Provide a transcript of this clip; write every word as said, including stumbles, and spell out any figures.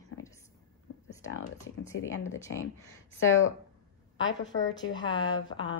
Let me just move this down a little bit so you can see the end of the chain. So I prefer to have, um,